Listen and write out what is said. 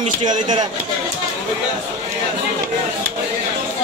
20 টাকা দিতে।